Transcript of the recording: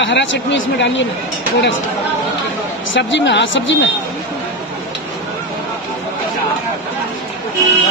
हरा चटनी इसमें डालिए ना थोड़ा सा, सब्जी में। हाँ सब्जी में।